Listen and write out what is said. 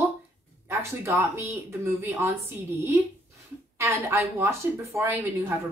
Actually got me the movie on CD, and I watched it before I even knew how to